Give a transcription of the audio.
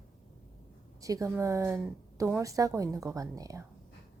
지금은 똥을 싸고 있는 것 같네요.